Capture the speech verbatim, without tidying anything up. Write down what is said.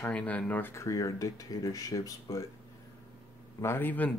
China and North Korea are dictatorships, but not even